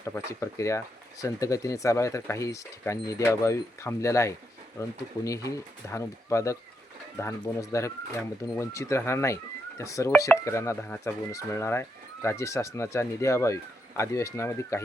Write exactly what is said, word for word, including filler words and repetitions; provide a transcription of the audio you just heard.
वाटपाची प्रक्रिया संथगतीने चालू आहे, तर काही ठिकाणी निधीअभावी थांबलेला आहे. परंतु कोणीही धान उत्पादक, धान बोनसधारक यामधून वंचित राहणार नाही. त्या सर्व शेतकऱ्यांना धानाचा बोनस मिळणार आहे. राज्य शासनाच्या निधीअभावी अधिवेशनामध्ये काही.